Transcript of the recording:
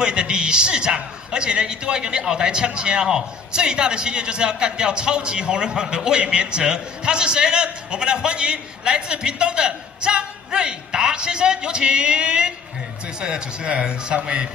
会的理事长，而且呢，一度要给你后台呛声吼，最大的心愿就是要干掉超级红人榜的卫冕者，他是谁呢？我们来欢迎来自屏东的张瑞达先生，有请。最帅的主持人，三位。